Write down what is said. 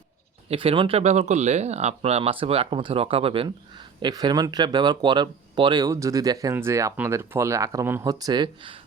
এই pheromone trap ব্যবহার করলে আপনারা মাছের আক্রমণ থেকে রক্ষা পাবেন। এই ফেরোমন ট্র্যাপ ব্যবহার করার পরেও যদি দেখেন যে আপনাদের ফলে আক্রমণ হচ্ছে,